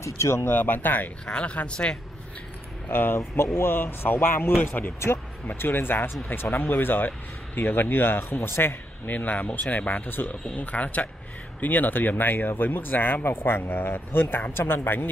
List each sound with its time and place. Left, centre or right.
0.0 s speech: left
0.5 s speech: left
1.2 s speech: left
2.9 s speech: left
9.0 s speech: left
10.0 s speech: left
10.5 s speech: left